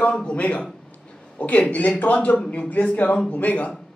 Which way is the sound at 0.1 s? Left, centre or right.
Centre.